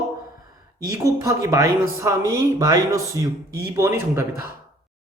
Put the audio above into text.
2 곱하기 마이너스 3이 마이너스 6, 2번이 정답이다.